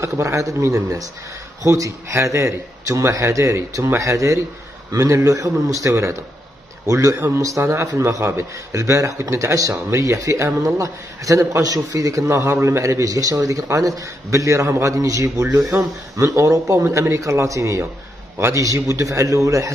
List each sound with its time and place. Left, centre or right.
0.0 s a man's voice: right